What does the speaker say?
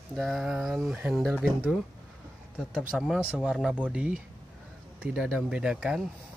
Dan handle pintu tetap sama sewarna bodi, tidak ada membedakan.